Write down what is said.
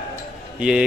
ये।